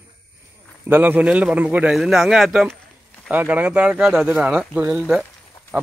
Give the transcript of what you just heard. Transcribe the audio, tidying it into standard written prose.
ഇതെല്ലാം സുനിലിന്റെ പറമ്പിക്കൂടിയാണ്. ഇതിന്റെ അങ്ങേയറ്റം കടങ്ങത്താഴക്കാട് അതിരാണ് സുനിലിന്റെ.